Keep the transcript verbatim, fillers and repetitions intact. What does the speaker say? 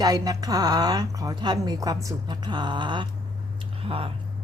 ใจนะคะ ขอท่านมีความสุขนะคะ ค่ะ